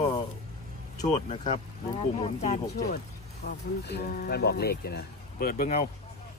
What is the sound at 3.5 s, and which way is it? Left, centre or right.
Speech, left.